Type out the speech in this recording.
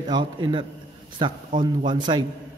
Out and not stuck on one side.